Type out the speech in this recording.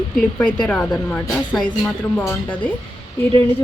Clip అయితే రాదనమాట. Size మాత్రం బాగుంటుంది. ఈ రెండు.